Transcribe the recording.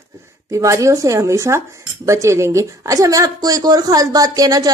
बीमारियों से हमेशा बचे रहेंगे। अच्छा, मैं आपको एक और खास बात कहना चाहती।